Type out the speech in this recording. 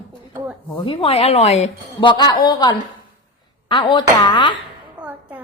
โหพี่พลอยอร่อย บอกอาโอก่อน อาโอจ๋า ก็จะ